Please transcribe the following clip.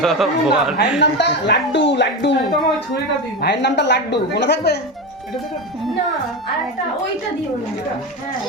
ভাইয়ের নামটা লাড্ডু, লাড্ডু। ভাইয়ের নামটা লাড্ডু, মনে থাকবে? না, আরেকটা ওইটা দিও না। হ্যাঁ।